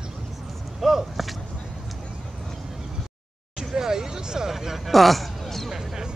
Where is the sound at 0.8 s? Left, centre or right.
Centre.